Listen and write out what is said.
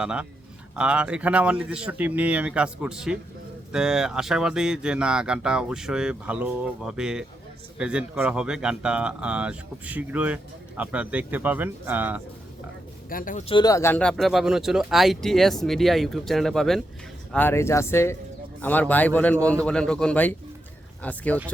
না। আর এখানে আমার নিজস্ব টিম নিয়ে আমি কাজ করছি। তো আশাবাদী যে না, গানটা অবশ্যই ভালোভাবে প্রেজেন্ট করা হবে। গানটা খুব শীঘ্রই আপনারা দেখতে পাবেন। গানটা হচ্ছে হলো, গানটা আপনারা পাবেন হচ্ছে হলো ITS media YouTube চ্যানেলে পাবেন। আর এই যে আছে আমার ভাই বলেন, বন্ধু বলেন, রোকন ভাই, আজকে হচ্ছে।